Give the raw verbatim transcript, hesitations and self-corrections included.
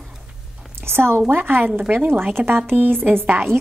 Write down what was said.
So what I really like about these is that you